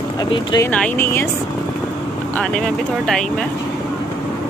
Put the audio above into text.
अभी ट्रेन आई नहीं है, आने में अभी थोड़ा टाइम है।